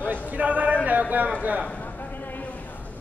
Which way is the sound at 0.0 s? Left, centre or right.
Right.